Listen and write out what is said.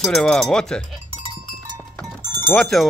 Ture vamo, ote. Ote.